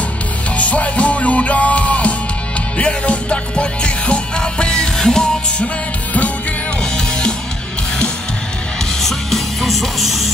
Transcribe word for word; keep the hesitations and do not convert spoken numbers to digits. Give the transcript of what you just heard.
Sleduju dál, jenom tak potichu, abych moc neprudil. Cítím tu zlost.